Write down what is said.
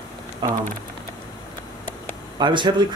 I was heavily